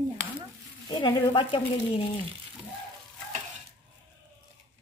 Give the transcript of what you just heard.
Cái này nó biểu bỏ chung vô gì nè.